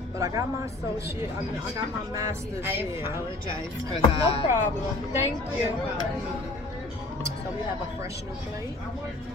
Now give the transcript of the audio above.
But I got my associate, I got my master's I apologize for that. No problem. Thank you. So we have a fresh new plate.